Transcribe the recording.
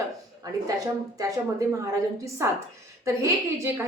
आणि त्याच्यामध्ये महाराजांची साथ. तर हे जे काही.